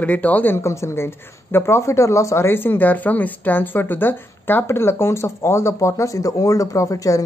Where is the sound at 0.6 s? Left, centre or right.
Left.